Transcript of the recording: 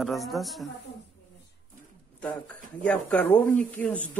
Раздался. Так, я в коровнике жду.